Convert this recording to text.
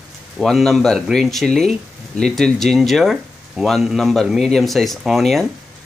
1 number green chili, little ginger, 1 number medium size onion.